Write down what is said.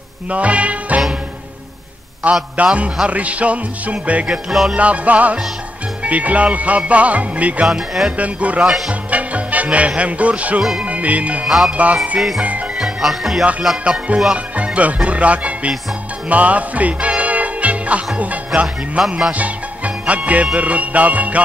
נכון, אדם הראשון שום בגד לא לבש, בגלל חווה מגן עדן גורש. שניהם גורשו מן הבסיס, אך היא אכלה תפוח והוא רק ביס. מפליא, אך עובדה היא ממש, הגבר הוא דווקא.